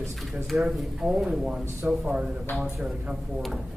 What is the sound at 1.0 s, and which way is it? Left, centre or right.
Speech, centre.